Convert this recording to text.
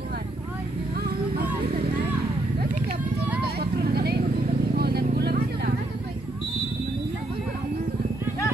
Oh, nagkulang sila.